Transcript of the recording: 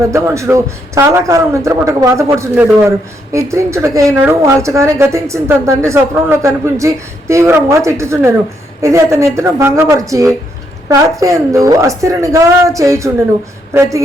పెద్ద మనుషుడు చాలా కాలం నిద్రపట్టక బాధపడుతుండేవారు. నిద్రించుటకై నడుము వాల్చగానే గతించిన తన తండ్రి స్వప్నంలో కనిపించి తీవ్రంగా తిట్టుచుండెను. ఇది అతని నిద్రను భంగపరిచి రాత్రి యందు అస్థిరునిగా చేయుచుండెను. ప్రతి